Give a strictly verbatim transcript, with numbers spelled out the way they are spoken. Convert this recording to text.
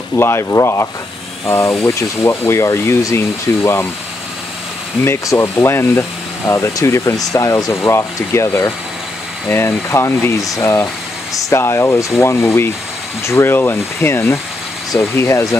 Live rock, uh, which is what we are using to um, mix or blend uh, the two different styles of rock together. And Convy's uh, style is one where we drill and pin, so he has